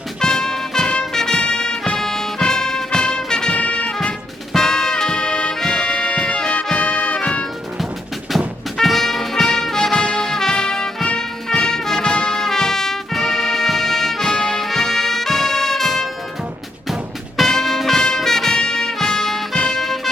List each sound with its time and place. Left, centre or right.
0.2 s music: centre
6.7 s brass instrument: centre
8.8 s brass instrument: centre
17.3 s music: centre